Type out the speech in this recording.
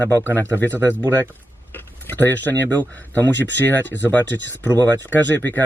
Na Bałkanach, to wie, co to jest burek. Kto jeszcze nie był, to musi przyjechać, zobaczyć, spróbować w każdej piekarni.